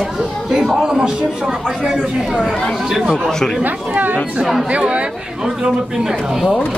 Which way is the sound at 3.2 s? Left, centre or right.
Centre.